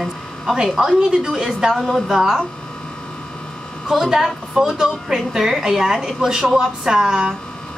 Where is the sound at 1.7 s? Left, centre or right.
Centre.